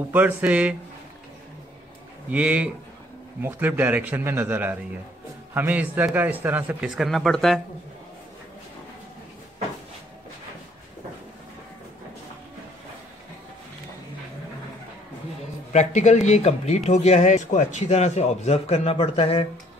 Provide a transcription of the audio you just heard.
ऊपर से ये मुख्तलिफ डायरेक्शन में नज़र आ रही है। हमें इस तरह से प्लेस करना पड़ता है। प्रैक्टिकल ये कंप्लीट हो गया है। इसको अच्छी तरह से ऑब्ज़र्व करना पड़ता है।